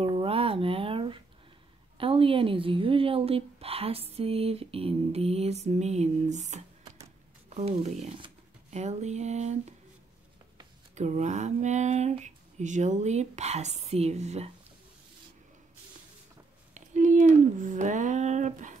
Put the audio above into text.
Grammar, alien is usually passive in these means. Alien grammar usually passive. Alien verb.